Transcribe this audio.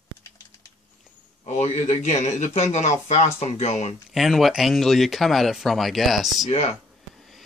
Well, again, it depends on how fast I'm going. And what angle you come at it from, I guess. Yeah.